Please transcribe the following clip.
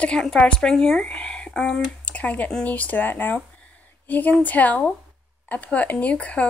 Captain Firespring here. Kind of getting used to that now. If you can tell, I put a new coat.